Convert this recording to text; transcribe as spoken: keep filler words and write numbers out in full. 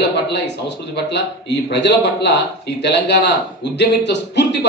పట్ల, ఈ సంస్కృతి పట్ల, ఈ ప్రజల పట్ల, ఈ తెలంగాణ ఉద్యమిత్వ స్ఫూర్తి.